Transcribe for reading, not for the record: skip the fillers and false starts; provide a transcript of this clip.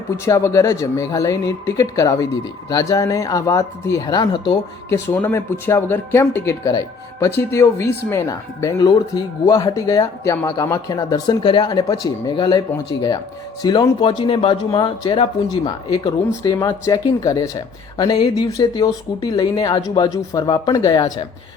પૂછ્યા વગર જ મેઘાલયની ટિકિટ કરાવી દીધી. રાજાને આ વાતથી હેરાન હતો કે સોનમે પૂછ્યા વગર કેમ ટિકિટ કરાઈ? પછી તેઓ 20 મેના બેંગ્લોરથી ગુવાહાટી ગયા, ત્યાં મા કામાખ્યાના દર્શન કર્યા અને પછી મેઘાલય પહોંચી ગયા. શિલોંગ પહોંચીને બાજુમાં ચેરાપુંજીમાં એક રૂમ સ્ટેમાં ચેક ઇન કરે છે અને એ દિવસે તેઓ સ્કૂટી લઈને આજુબાજુ ફરવા પણ ગયા છે.